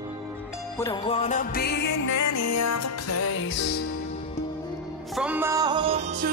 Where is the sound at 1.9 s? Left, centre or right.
Left.